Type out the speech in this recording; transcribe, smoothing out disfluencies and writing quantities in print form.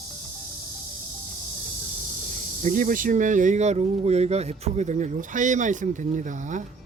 여기 보시면 여기가 low고 여기가 F거든요. 요 사이에만 있으면 됩니다.